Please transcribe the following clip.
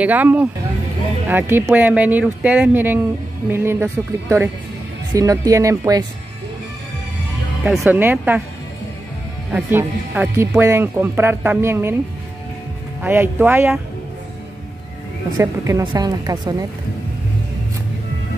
Llegamos. Aquí pueden venir ustedes, miren, mis lindos suscriptores. Si no tienen, pues, calzoneta, aquí pueden comprar también, miren. Ahí hay toalla. No sé por qué no salen las calzonetas.